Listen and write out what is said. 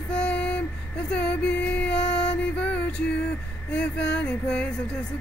Fame, if there be any virtue, if any praise of discipline.